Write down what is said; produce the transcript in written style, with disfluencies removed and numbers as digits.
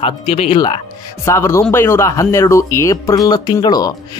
ಸಾಧ್ಯವೇ ಇಲ್ಲ. 1912 ಏಪ್ರಿಲ್ ತಿಂಗಳು.